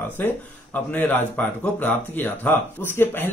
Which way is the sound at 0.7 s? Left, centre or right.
Left.